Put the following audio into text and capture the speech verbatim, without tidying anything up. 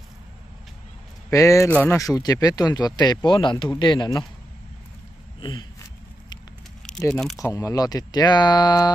Bé là nó sủ chế bé tuần chuột tệ bố nạn thủ đê nè nó. Đê nắm khổng mà lo thì tia.